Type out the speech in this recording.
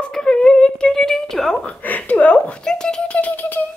Aufgeregt. Du auch? Du auch?